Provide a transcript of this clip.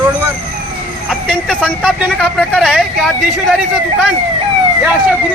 रोडवर. अत्यंत संतापजनक हा प्रकार आहे की आज देशोदारीचं दुकान या अशा.